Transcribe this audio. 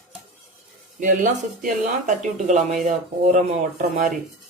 எல்லாம் சுற்றி எல்லாம் தட்டி விட்டுக்கலாம் மைதா பூரமாக ஒட்டுற மாதிரி.